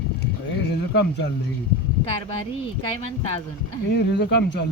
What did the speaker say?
हे काम चाललंय. कारभारी काय म्हणता अजून? हे काम चाललंय.